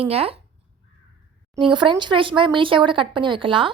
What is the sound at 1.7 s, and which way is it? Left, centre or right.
A woman's voice, centre.